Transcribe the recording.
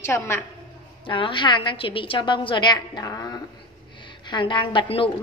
Trầm ạ. Đó, hàng đang chuẩn bị cho bông rồi đấy ạ. Đó. Hàng đang bật nụ.